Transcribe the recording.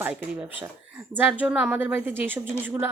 পাইকারি ব্যবসা। যার জন্য আমাদের বাড়িতে যেই সব জিনিসগুলো।